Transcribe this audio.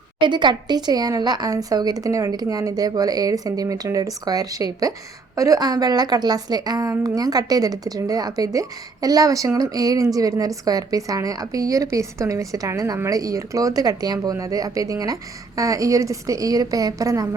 ഇത് കട്ട് ചെയ്യാനുള്ള സൗകര്യത്തിന് വേണ്ടിയിട്ട് ഞാൻ ഇതേപോലെ 7 സെൻറ്റിമീറ്ററിന്റെ ഒരു സ്ക്വയർ ഷേപ്പ് ഒരു വെള്ള കടലാസിൽ ഞാൻ കട്ട് ചെയ്തെടുത്തിട്ടുണ്ട്. അപ്പോൾ ഇത് എല്ലാ വശങ്ങളും 7 ഇഞ്ച് വരുന്ന ഒരു സ്ക്വയർ പീസാണ്. അപ്പോൾ ഈ ഒരു പീസ് തുണി വെച്ചിട്ടാണ് നമ്മൾ ഈ ഒരു ക്ലോത്ത് കട്ട് ചെയ്യാൻ പോകുന്നത്. അപ്പോൾ ഇതിങ്ങനെ ഈ ഒരു ജസ്റ്റ് ഈ ഒരു പേപ്പർ നമ്മൾ